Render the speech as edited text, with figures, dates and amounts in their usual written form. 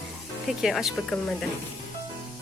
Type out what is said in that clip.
Peki aç bakalım hadi.